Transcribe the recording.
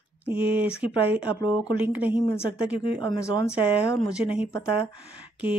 ये इसकी प्राइस आप लोगों को लिंक नहीं मिल सकता क्योंकि अमेज़ोन से आया है और मुझे नहीं पता कि।